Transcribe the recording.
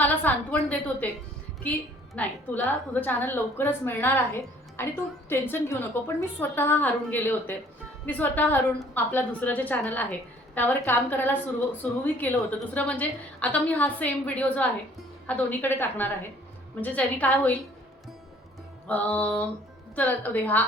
मला सांत्वन देत होते की नाही, तुला तुझं चॅनल लवकरच मिळणार आहे आणि तू टेन्शन घेऊ नको. पण मी स्वतः हारून गेले होते. मी स्वतः हारून आपला दुसरं जे चॅनल आहे त्यावर काम करायला सुरूही केलं होतं. दुसरं म्हणजे आता मी हा सेम व्हिडिओ जो आहे हा दोन्हीकडे टाकणार आहे. म्हणजे ज्यांनी काय होईल, तर हा.